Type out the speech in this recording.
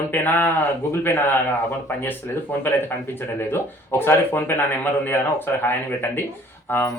ఫోన్పేనా Google pay నా account పనిచేస్తలేదు, ఫోన్పేలో అయితే కనిపించడం లేదు. ఒకసారి ఫోన్పే నా నెంబర్ ఉంది కదా, ఒకసారి హాయ్ అని పెట్టండి.